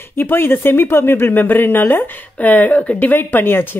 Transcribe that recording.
இப்போ இதை semi permeable மெம்பரேனால divide பண்ணியாச்சு.